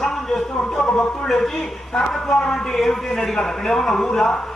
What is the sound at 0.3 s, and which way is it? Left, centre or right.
Music, centre.